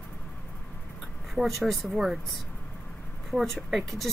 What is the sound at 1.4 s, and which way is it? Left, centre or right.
Speech, centre.